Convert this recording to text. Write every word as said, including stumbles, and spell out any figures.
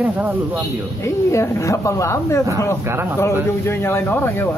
Yang salah lu, lu ambil. Iya, kenapa lu ambil kalau Nah, sekarang masuk ke- kalau ujung-ujungnya nyalain orang ya, Pak?